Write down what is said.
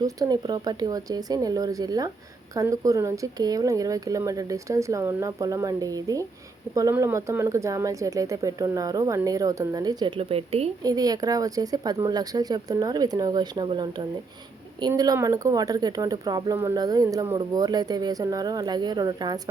చూస్తున్న ఈ ప్రాపర్టీ వచ్చేసి నెల్లూరు జిల్లా కందుకూరు నుంచి కేవలం 20 కిలోమీటర్ డిస్టెన్స్లో ఉన్న పొలం అండి ఇది. ఈ పొలంలో మొత్తం మనకు జామాయిల చెట్లు అయితే పెట్టున్నారు. 1 ఇయర్ అవుతుందండి చెట్లు పెట్టి. ఇది ఎకరా వచ్చేసి 13 లక్షలు చెప్తున్నారు, విత్ నెగోషియబుల్ ఉంటుంది. ఇందులో మనకు వాటర్కి ఎటువంటి ప్రాబ్లం ఉండదు. ఇందులో 3 బోర్లు అయితే వేసున్నారు. అలాగే 2 ట్రాన్స్ఫర్.